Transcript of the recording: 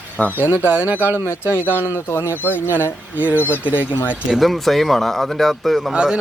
എന്നിട്ട് അതിനേക്കാളും മെച്ചം ഇതാണെന്ന് തോന്നിയപ്പോൾ ഇങ്ങനെ ഈ രൂപത്തിലേക്ക് മാറ്റി. ഇതും സെയിം ആണ്. അതിന്റെ അകത്ത് നമ്മുടെ.